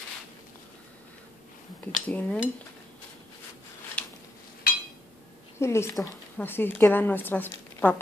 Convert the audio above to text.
Aquí tienen. Y listo, así quedan nuestras papas.